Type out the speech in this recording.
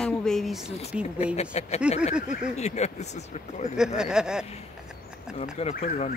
Animal babies, people babies. You know this is recording, right? And I'm gonna put it on.